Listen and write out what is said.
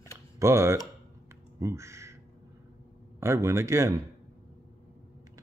But, whoosh, I win again.